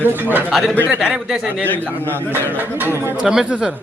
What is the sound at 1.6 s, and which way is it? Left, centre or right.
Speech, left.